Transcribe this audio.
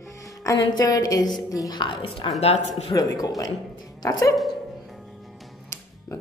And then third is the highest, and that's really cooling. That's it.